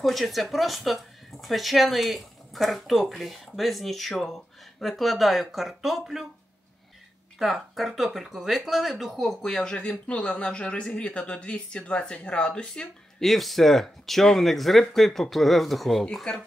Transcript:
Хочеться просто печеної картоплі, без нічого. Викладаю картоплю. Так, картопельку виклали, духовку я вже вімкнула, вона вже розігріта до 220 градусів. І все, човник з рибкою попливе в духовку. І